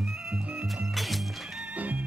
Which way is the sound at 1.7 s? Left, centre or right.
Right.